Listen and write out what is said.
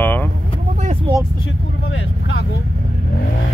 No bo to jest moc, to się kurwa wiesz, pcha go.